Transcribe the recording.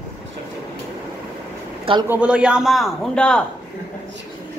कल को बोलो यामा होंडा।